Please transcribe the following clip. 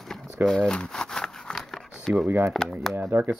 Let's go ahead and see what we got here. Yeah, Darkest